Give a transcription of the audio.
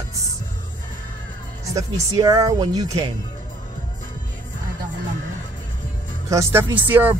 Stephanie Sierra, when you came. I don't remember. Because Stephanie Sierra.